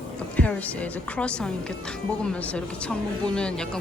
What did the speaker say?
그러니까 파리스에서 크로아상 이렇게 딱 먹으면서 이렇게 창문 보는 약간.